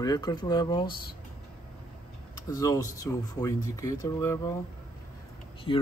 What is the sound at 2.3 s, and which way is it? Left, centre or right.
Speech, centre.